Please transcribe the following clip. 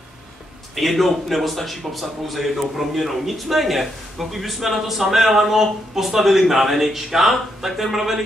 Jednou, nebo stačí popsat pouze jednou proměnnou. Nicméně, pokud bychom na to samé lano postavili mravenečka, tak ten mraveneček